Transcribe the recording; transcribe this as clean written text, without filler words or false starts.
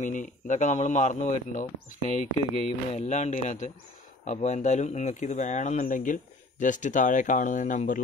Mini ഇതൊക്കെ നമ്മൾ മറന്നു പോയിട്ടുണ്ടാവും. സ്നേക്ക് ഗെയിം എല്ലാം ഉണ്ട് ഇതിനകത്ത്. അപ്പോൾ എന്തായാലും നിങ്ങൾക്കിത് വേണമെന്നുണ്ടെങ്കിൽ ജസ്റ്റ് താഴെ കാണുന്ന നമ്പറിൽ.